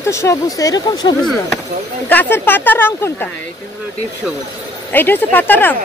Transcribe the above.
তো সবুজ, এরকম সবুজ না। গাছের পাতার রং কোনটা? হ্যাঁ, এটা হলো ডিপ সবুজ। এইটা হচ্ছে পাতার রং।